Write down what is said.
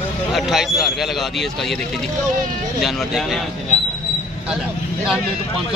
28,000 रुपया लगा दिए इसका। ये देखिए जी, जानवर देख लें।